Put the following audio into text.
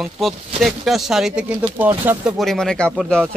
প্রত্যেকটা শাড়িতে কিন্তু পর্যাপ্ত পরিমাণে কাপড় দেওয়া হচ্ছে।